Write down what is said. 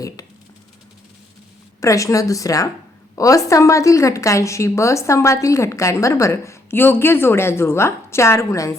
प्रश्न दुसरा, अ स्तंभातील घटकांशी ब स्तंभातील घटकांबरोबर योग्य जोड्या जुळवा, 4 गुणांसाठी.